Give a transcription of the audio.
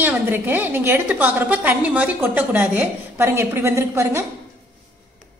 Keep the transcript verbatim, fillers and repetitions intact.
வந்திருக்கு. நீங்க எடுத்து பாக்குறப்ப தண்ணி மாதிரி கொட்டக்கூடாது. பாருங்க எப்படி வந்திருக்கு பாருங்க.